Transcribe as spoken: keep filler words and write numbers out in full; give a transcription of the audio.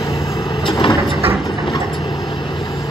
(no speech)